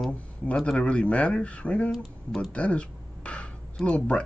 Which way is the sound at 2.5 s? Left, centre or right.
Centre.